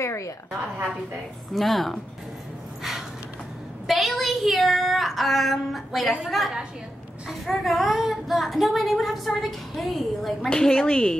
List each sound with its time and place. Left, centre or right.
0.0 s a woman's voice: left
1.5 s speech: centre
3.8 s a woman's voice: centre